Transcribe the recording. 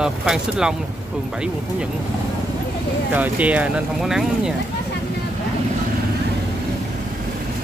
Phan Xích Long, phường 7, quận Phú Nhuận. Trời che nên không có nắng lắm nha.